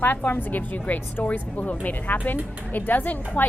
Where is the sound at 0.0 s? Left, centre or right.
Left.